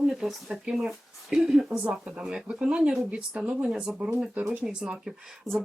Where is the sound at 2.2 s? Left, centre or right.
Centre.